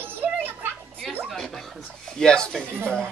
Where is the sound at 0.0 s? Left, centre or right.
Right.